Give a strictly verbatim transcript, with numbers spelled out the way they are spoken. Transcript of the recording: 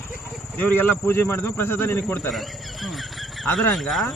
ದೇವ್ರಿಗೆಲ್ಲ ಪೂಜೆ ಮಾಡಿದ್ಮೇಲೆ ಪ್ರಸಾದ ನಿನಗೆ ಕೊಡ್ತಾರೆ. ಅದ್ರಂಗ.